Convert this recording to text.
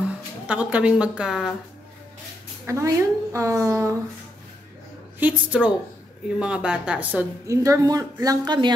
Takot kaming magka, ano nga yun? Heat stroke yung mga bata. So, indoor mo lang kami.